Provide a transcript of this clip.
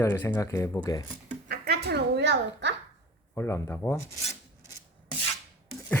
를 생각해 보게. 아까처럼 올라올까? 올라온다고?